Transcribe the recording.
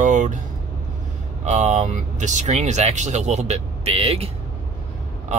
Road. The screen is actually a little bit big.